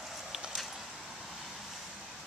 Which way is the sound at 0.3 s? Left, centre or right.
Centre.